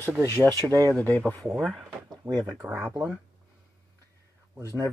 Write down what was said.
Posted this yesterday or the day before. We have a Groblin. Was never